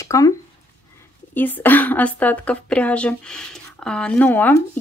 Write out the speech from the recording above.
Из остатков пряжи. Но